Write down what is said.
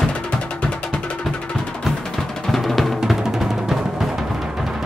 (no speech)